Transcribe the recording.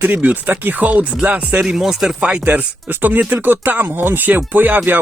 Tribute, taki hołd dla serii Monster Fighters. Zresztą nie tylko tam on się pojawiał.